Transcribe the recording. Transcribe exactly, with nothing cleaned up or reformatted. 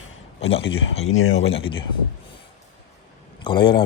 Banyak kerja. Hari ni memang banyak kerja. Kau layan lah.